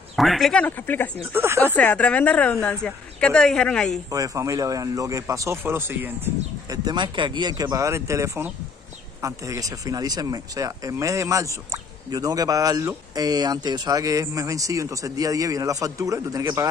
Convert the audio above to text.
Explícanos qué explicación. O sea, tremenda redundancia. ¿Qué te dijeron allí? Oye, familia, vean, lo que pasó fue lo siguiente. El tema es que aquí hay que pagar el teléfono antes de que se finalice el mes. O sea, el mes de marzo yo tengo que pagarlo antes, o sea, que es mes vencido, entonces el día 10 viene la factura y tú tienes que pagar.